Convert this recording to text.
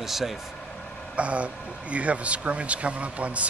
Safe. You have a scrimmage coming up on